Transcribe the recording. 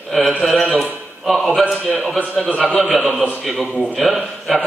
Terenów obecnego Zagłębia Dąbrowskiego głównie, jako